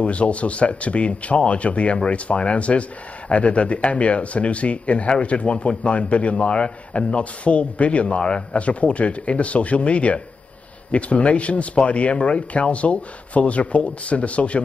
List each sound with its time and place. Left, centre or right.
0.0 s a man's voice: left